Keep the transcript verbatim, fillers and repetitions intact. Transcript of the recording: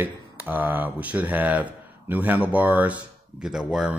Uh, we should have new handlebars, get that wiring.